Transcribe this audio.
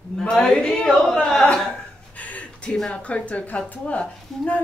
Mauri ora! Tēnā koutou katoa. Nau.